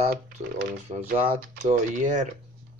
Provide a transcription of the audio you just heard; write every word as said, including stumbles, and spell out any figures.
Zato, odnosno zato jer.